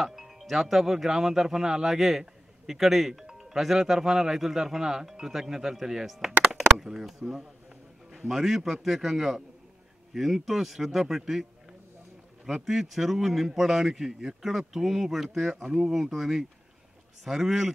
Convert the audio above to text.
జాబితాపూర్ గ్రామం తరఫున అలాగే ఇక్కడి ప్రజల తరఫున రైతుల తరఫున కృతజ్ఞతలు తెలియజేస్తాను. మరీ ప్రత్యేకంగా ఎంతో శ్రద్ధ పెట్టి ప్రతి చెరువు నింపడానికి ఎక్కడ తూము పెడితే అనువుగా ఉంటుందని సర్వేలు.